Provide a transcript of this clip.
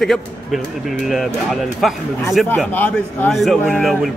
جاب على الفحم بالزبده. الفحم، أيوة.